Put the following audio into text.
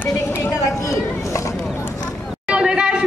出てきていただき、お願いし